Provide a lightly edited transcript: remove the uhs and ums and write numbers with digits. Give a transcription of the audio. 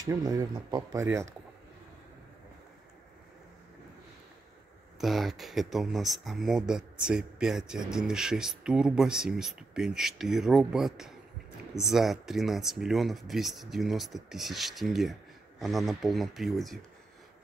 Начнем, наверное, по порядку. Так, это у нас Omoda C5 1.6 Turbo, 7-ступенчатый робот за 13 миллионов 290 тысяч тенге. Она на полном приводе.